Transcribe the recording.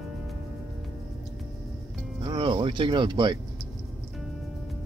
I don't know. Let me take another bite.